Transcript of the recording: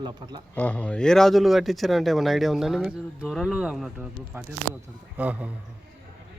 అప్పట్లో. ఆహా. ఏ రాజులు కట్టించారంటే ఏమైనా ఐడియా ఉందండి మీకు? రాజులు దొరలు ఉన్నట్టు అప్పుడు పటేలు కావచ్చు. ఆహా.